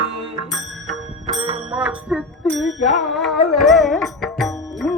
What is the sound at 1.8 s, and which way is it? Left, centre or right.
Music, centre.